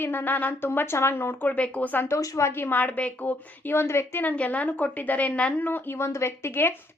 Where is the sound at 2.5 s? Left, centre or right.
Left.